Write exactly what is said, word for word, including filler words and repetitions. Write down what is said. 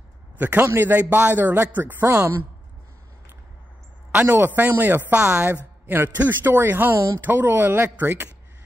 The company they buy their electric from, I know a family of five in a two-story home, total electric.